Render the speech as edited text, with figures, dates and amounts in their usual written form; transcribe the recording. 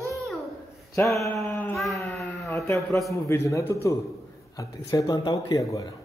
Tchau! Até o próximo vídeo, né, Tutu? Você vai plantar o que agora?